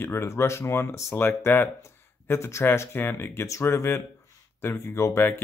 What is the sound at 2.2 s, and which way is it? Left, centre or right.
Speech, left.